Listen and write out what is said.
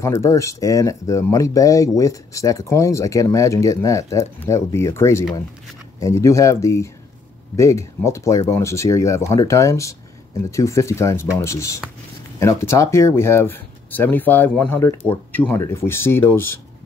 Burst and the money bag with stack of coins. I can't imagine getting that. That would be a crazy one. And you do have the big multiplier bonuses here. You have 100 times and the 250 times bonuses. And up the top here, we have 75, 100, or 200. If we see those